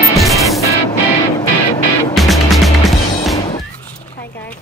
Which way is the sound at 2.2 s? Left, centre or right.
Centre.